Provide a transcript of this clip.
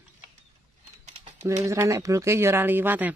Nek wis ra nek bloke ya ora liwat ya.